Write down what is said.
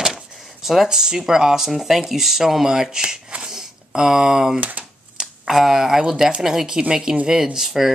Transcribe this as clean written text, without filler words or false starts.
So that's super awesome. Thank you so much. I will definitely keep making vids for